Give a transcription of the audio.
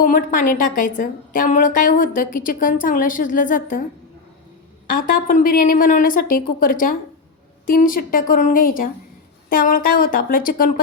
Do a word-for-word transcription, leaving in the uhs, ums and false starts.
कोमट पाणी टाकायचं. त्यामुळं काय होतं की चिकन चांगलं शिजलं जातं. आता आपण बिर्याणी बनवण्यासाठी कुकरच्या तीन शिट्ट्या करून घ्यायच्या. त्यामुळे काय होतं, आपलं चिकन पण.